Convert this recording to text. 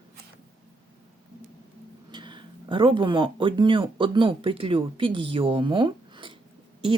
Робимо одну петлю підйому. І